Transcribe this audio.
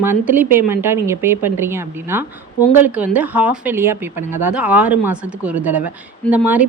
Monthly பேமெண்ட்டாக நீங்கள் பே பண்ணுறீங்க அப்படின்னா உங்களுக்கு வந்து ஹாஃப் இயர்லியாக பே பண்ணுங்கள். அதாவது 6 மாதத்துக்கு ஒரு தடவை இந்த மாதிரி.